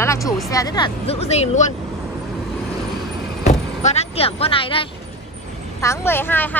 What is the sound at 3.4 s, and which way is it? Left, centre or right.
Speech, left.